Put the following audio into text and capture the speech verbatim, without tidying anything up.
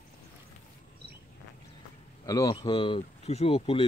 Alors, euh, toujours pour les